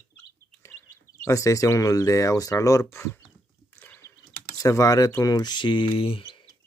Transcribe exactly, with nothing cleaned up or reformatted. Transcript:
Ăsta este unul de Australorp. Să vă arăt unul și.